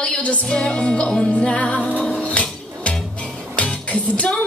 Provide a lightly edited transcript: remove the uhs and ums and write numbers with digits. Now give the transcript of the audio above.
You just where I'm going now. 'Cause it don't.